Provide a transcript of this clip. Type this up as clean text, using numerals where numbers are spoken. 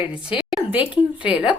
ஆயிடுச்சு. பேக்கிங் ட்ரேல.